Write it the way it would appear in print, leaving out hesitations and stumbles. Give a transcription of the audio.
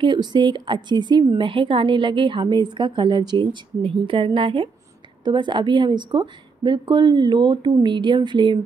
कि उससे एक अच्छी सी महक आने लगे। हमें इसका कलर चेंज नहीं करना है। तो बस अभी हम इसको बिल्कुल लो to medium flame.